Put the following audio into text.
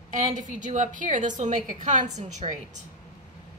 And if you do up here, this will make a concentrate.